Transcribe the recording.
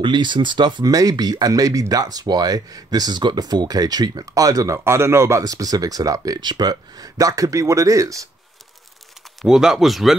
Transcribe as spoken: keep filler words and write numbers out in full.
Release and stuff, maybe, and maybe that's why this has got the four K treatment. I don't know. I don't know about the specifics of that bitch, but that could be what it is. Well, that was relatively